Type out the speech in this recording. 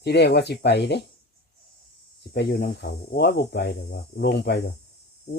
ทีแรกว่าสิไปเด้ สิไปอยู่นำเขา โอ้ย บ่ไปดอกว่า ลงไปดอก โอ